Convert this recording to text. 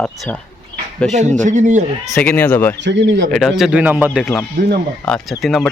আচ্ছা, বেশ সুন্দর। সেকে নিয়ে যাবে। সেকেন্ড নিয়ে যাবে। সেকে নিয়ে যাবে। এটা হচ্ছে 2 নাম্বার দেখলাম। 2 নাম্বার। আচ্ছা, 3 নাম্বার।